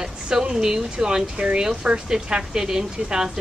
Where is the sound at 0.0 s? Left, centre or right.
Centre.